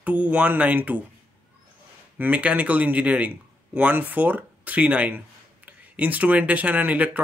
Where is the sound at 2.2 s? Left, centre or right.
Right.